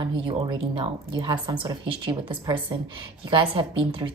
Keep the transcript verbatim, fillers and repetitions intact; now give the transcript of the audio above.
Who you already know. You have some sort of history with this person. You guys have been through